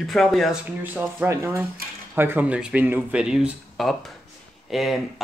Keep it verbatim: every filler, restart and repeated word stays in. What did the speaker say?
You're probably asking yourself right now, how come there's been no videos up? Um,